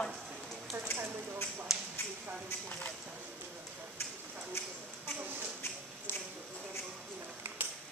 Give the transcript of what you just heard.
First time we go flush, we try to.